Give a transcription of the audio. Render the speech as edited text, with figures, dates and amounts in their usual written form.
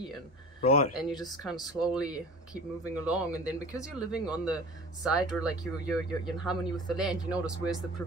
Right. And you just kind of slowly keep moving along, and then because you're living on the site, or like you're in harmony with the land, you notice where's the